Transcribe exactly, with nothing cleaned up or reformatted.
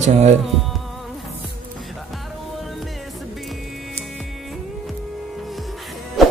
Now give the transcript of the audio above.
Channel.